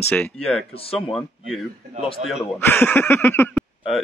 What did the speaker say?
Yeah, because someone, you, lost the other one.